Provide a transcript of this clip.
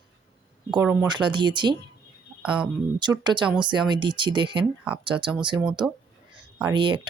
গরম মশলা দিয়েছি, ছোট্ট চামচে আমি দিচ্ছি দেখেন, হাফ চা চামচের মতো। আর এই একটা।